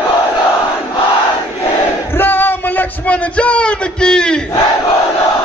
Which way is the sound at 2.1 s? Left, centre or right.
Left.